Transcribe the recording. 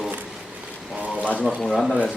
마지막 공연을 한다고 해서.